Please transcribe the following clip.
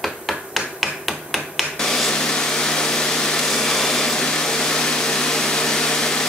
(no speech)